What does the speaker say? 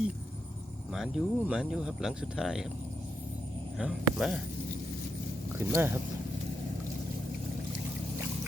หมานอยู่หมานอยู่ครับหลังสุดท้ายครับ เอามา ขึ้นมาครับ